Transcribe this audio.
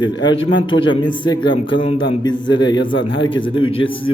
Ercüment Hocam Instagram kanalından bizlere yazan herkese de ücretsiz